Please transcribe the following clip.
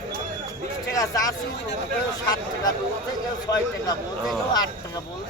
20 টাকা চাচ্ছি, কেউ 7 টাকা বলছে, কেউ 6 টাকা বলছে, কেউ 8 টাকা বলছে।